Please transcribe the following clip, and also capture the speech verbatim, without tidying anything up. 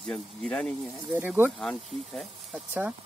गिरा नहीं है। Very good. धान ठीक है। अच्छा।